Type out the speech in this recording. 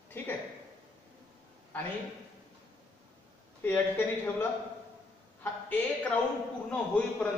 ठीक आहे. आणि ते या ठिकाणी ठेवलं. हा एक राऊंड पूर्ण होईपर्यंत.